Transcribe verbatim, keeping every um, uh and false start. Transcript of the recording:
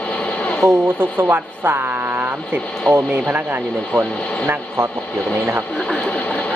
ปูสุขสวัสดิ์สามสิบโอมีพนักงานอยู่หนึ่งคนนั่งคอตกอยู่ตรงนี้นะครับ